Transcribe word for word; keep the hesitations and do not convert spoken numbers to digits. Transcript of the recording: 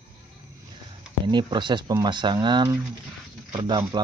Ini proses pemasangan peredam.